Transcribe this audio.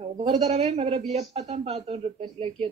ஒவ்வொரு தடவையும் அவரை வியப்பா தான் பார்த்துட்டு இருப்பேன் இலக்கிய.